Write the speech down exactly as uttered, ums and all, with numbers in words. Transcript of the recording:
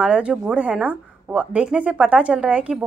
हमारा जो गुड़ है ना, वो देखने से पता चल रहा है कि।